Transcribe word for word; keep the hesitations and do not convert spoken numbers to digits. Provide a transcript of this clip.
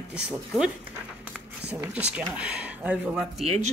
This look good. So we're just gonna overlap the edges.